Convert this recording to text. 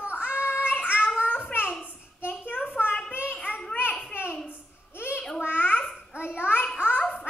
All our friends, thank you for being a great friends. It was a lot of